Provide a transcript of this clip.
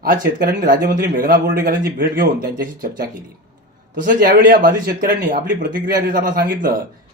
आज शेतकऱ्यांनी राज्यमंत्री मेघना बोर्डीकर यांची भेट घेऊन त्यांच्याशी चर्चा केली. तसंच यावेळी या बाधित शेतकऱ्यांनी आपली प्रतिक्रिया देताना सांगितलं.